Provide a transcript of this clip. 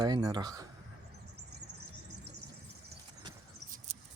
Лайнерах.